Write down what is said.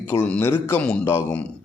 நெருக்கம் உண்டாகும்.